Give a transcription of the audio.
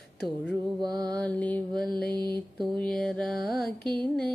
தொழுவால் இவளை துயராக்கினை.